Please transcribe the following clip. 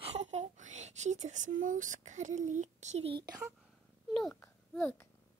She's the most cuddly kitty. Look, look.